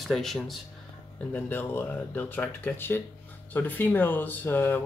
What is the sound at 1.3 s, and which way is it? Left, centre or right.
Speech, left.